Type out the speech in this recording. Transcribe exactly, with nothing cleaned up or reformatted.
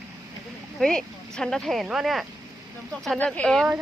เฮ้ย ชันตะเถนวะเนี่ย น้ำตก ฉัน เออ